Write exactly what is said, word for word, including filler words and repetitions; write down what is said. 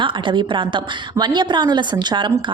అటవీ ప్రాంతం, వన్యప్రాణుల సంచారం.